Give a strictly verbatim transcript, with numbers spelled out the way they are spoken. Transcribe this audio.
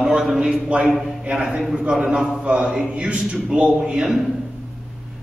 Northern leaf blight, and I think we've got enough, uh, it used to blow in.